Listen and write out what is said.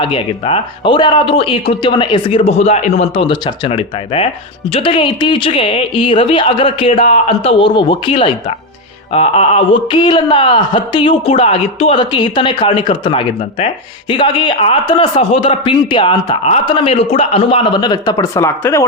ಭಾಗಿಯಾಗಿದ್ದ. ಅವ್ರು ಯಾರಾದರೂ ಈ ಕೃತ್ಯವನ್ನು ಎಸಗಿರಬಹುದಾ ಎನ್ನುವಂಥ ಒಂದು ಚರ್ಚೆ ನಡೀತಾ ಇದೆ. ಜೊತೆಗೆ ಇತ್ತೀಚೆಗೆ ಈ ರವಿ ಅಗರಖೇಡ ಅಂತ ಓರ್ವ ವಕೀಲ ಇದ್ದ. ಆ ವಕೀಲನ ಹತ್ಯೆಯೂ ಕೂಡ ಆಗಿತ್ತು. ಅದಕ್ಕೆ ಈತನೇ ಕಾರಣೀಕರ್ತನಾಗಿದ್ದಂತೆ. ಹೀಗಾಗಿ ಆತನ ಸಹೋದರ ಪಿಂಟ್ಯ ಅಂತ ಆತನ ಮೇಲೂ ಕೂಡ ಅನುಮಾನವನ್ನು ವ್ಯಕ್ತಪಡಿಸಲಾಗ್ತದೆ.